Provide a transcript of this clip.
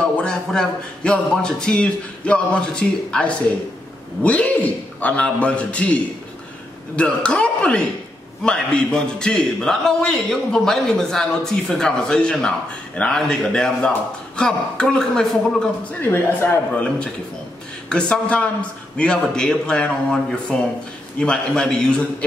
Whatever, whatever. Y'all a bunch of thieves. Y'all a bunch of thieves. I say, we are not a bunch of thieves. The company might be a bunch of thieves, but I know we ain't. You can put my name inside no thief in conversation now. And I ain't take a damn dog. Come look at my phone. Come look at my phone. So anyway, I said, all right, bro, let me check your phone. Because sometimes when you have a data plan on your phone, it might be using.